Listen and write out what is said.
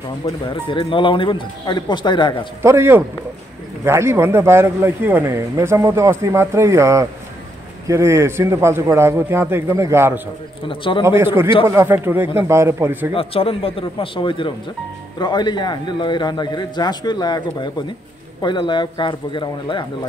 भ्रम पनि भएर धेरै नलाउने पनि छन्, अहिले पस्ताइरहेका छन्। तर यो भ्यालीभन्दा बाहिरको लागि के गर्ने? मेसामा त अस्ति मात्रै के अरे सिन्धुपाल्चोकबाट आएको, त्यहाँ त एकदमै गाह्रो छ। अब यसको रिपल इफेक्टहरू एकदम बाहिर परिसक्यो। चरणबद्ध रूपमा सबैतिर हुन्छ र अहिले यहाँ हामीले लगाइरहँदाखेरि जहाँसुकै लगाएको भए पनि पहिला लगाएको कार्ड बोकेर आउनेलाई हामीले।